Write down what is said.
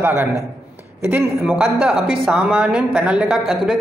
ලබා ගන්න. ඉතින් මොකද්ද අපි සාමාන්‍යයෙන් පැනල් එකක් ඇතුලේ